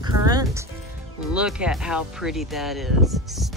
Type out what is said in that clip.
Currant. Look at how pretty that is.